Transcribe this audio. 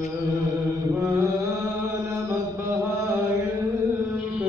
മദ്ബഹായിൽ.